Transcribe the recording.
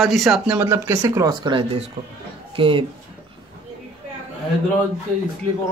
से आपने मतलब कैसे क्रॉस कराए थे इसको कि हैदराबाद से इसलिए?